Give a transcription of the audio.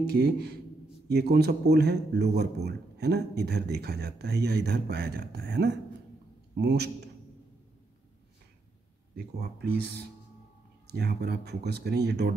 के ये कौन सा पोल है, लोअर पोल है ना, इधर देखा जाता है या इधर पाया जाता है ना। मोस्ट देखो आप प्लीज़ यहाँ पर आप फोकस करें, ये डॉट।